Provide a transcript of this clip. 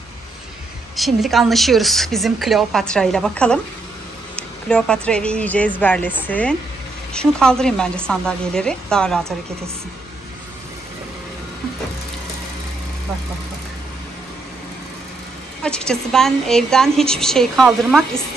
Şimdilik anlaşıyoruz bizim Kleopatra ile, bakalım. Kleopatra evi iyice ezberlesin. Şunu kaldırayım bence sandalyeleri. Daha rahat hareket etsin. Bak bak bak. Açıkçası ben evden hiçbir şey kaldırmak istemiyorum.